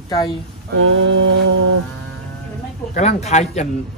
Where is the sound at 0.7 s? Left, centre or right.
Right.